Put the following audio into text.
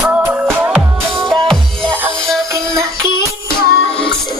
Tala ang aking nakita.